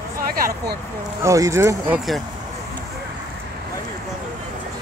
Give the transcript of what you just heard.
Oh, I got a fork for Oh, you do? Okay.